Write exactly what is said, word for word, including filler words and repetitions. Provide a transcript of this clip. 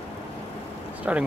Starting